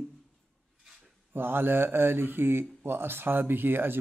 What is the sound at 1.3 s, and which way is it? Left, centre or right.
Speech, right.